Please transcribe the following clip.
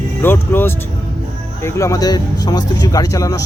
Road closed, এগুলো আমাদের সমস্ত কিছু গাড়ি চালানোর।